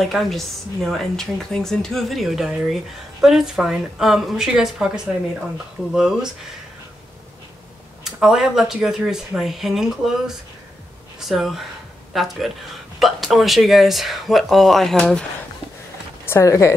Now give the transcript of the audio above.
Like, I'm just, you know, entering things into a video diary, but it's fine. I'm gonna show you guys progress that I made on clothes. All I have left to go through is my hanging clothes, so that's good. But I want to show you guys what all I have decided. Okay,